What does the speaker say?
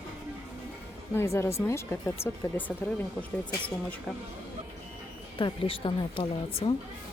Ну і зараз знижка 550 гривень коштує ця сумочка. Теплі штани палаццо.